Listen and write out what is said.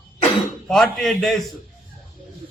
48 days.